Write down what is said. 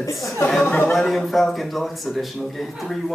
And the Millennium Falcon Deluxe Edition will get you 3